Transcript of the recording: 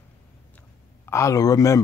I'll remember.